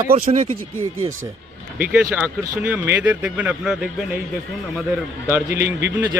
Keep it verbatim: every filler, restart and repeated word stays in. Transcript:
আকর্ষণীয় কি কি কি এসে? বিশেষ আকর্ষণীয় মেয়েদের দেখবেন, আপনারা দেখবেন, এই দেখুন আমাদের দার্জিলিং বিভিন্ন জেলা।